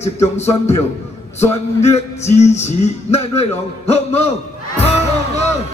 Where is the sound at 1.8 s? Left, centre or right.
Left.